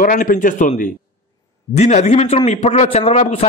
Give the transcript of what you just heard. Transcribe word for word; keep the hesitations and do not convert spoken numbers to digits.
దూరాన్ని పెంచేస్తోంది. దీన్ని అధిగమించడం ఇప్పట్లో చంద్రబాబుకు.